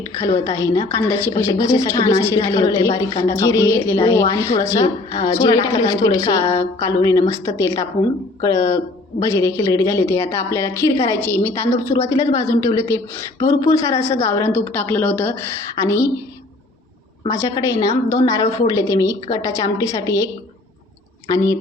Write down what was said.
खलवत आहे ना. कांद्याची भजे खूप छान असे झाले होते. बारीक कांदा जिरे घेतलेला आहे आणि थोडंसं जिरे टाकले थोडेसे कालवून ना मस्त तेल टाकून भजे देखील रेडी झाले होते. आता आपल्याला खीर करायची. मी तांदूळ सुरुवातीलाच भाजून ठेवले होते. भरपूर सारं असं गावरान तूप टाकलेलं होतं आणि माझ्याकडे ना 2 नारळ फोडले ते मी कटाच्या आमटीसाठी एक आणि.